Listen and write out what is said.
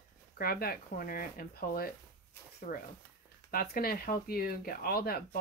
Grab that corner and pull it through. That's going to help you get all that